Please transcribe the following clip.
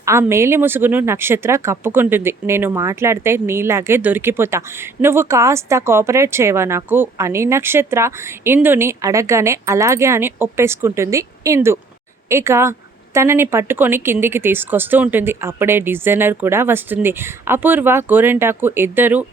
ఆ మేలి ముసుగును నక్షత్ర కప్పుకుంటుంది. నేను మాట్లాడితే నీలాగే దొరికిపోతా, నువ్వు కాస్త కోఆపరేట్ చేయవా నాకు అని నక్షత్ర ఇందుని అడగగానే అలాగే అని ఒప్పేసుకుంటుంది ఇందు. ఇక తనని పట్టుకొని కిందికి తీసుకొస్తూ ఉంటుంది. అప్పుడే డిజైనర్ కూడా వస్తుంది. అపూర్వ గోరింటాకు ఇద్దరు.